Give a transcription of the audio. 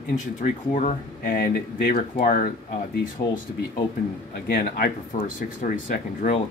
Inch and 3/4, and they require these holes to be open. Again, I prefer a 6/32 drill.